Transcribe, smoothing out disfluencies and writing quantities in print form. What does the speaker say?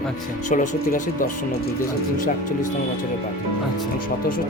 1683 1090, দেশের 341তম বছরের পাথর। এবং 1700।